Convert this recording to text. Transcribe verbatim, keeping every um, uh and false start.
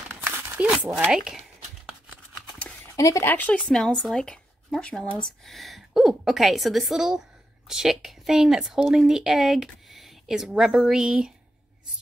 feels like. And if it actually smells like marshmallows. Ooh, okay, so this little chick thing that's holding the egg is rubbery.